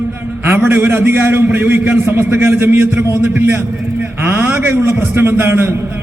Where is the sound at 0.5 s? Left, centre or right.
Right.